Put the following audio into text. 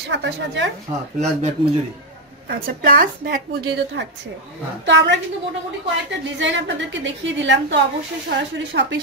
27,000। হ্যাঁ, plus bat মজুরি। আচ্ছা, প্লাস ভ্যাট মজুরি তো থাকছে। হ্যাঁ। তো আমরা কিন্তু মোটামুটি কয়েকটা ডিজাইন আপনাদেরকে দেখিয়ে দিলাম। তো অবশ্যই সরাসরি শপে।